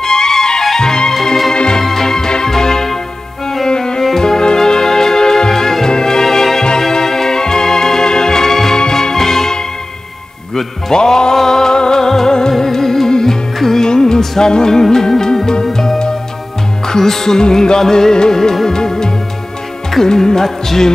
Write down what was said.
Goodbye 그 인사는 그 순간에 끝났지만.